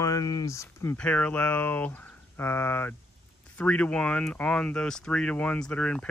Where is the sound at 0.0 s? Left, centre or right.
Centre.